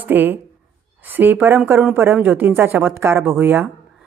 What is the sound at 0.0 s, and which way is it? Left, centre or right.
A woman's voice, right.